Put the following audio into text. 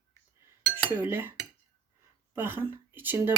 Şöyle bakın içinde.